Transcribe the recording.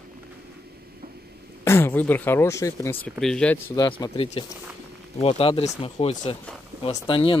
Выбор хороший, в принципе, приезжайте сюда, смотрите. Вот адрес находится в Астане.